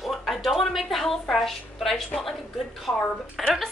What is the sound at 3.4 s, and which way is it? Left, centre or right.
Speech, centre.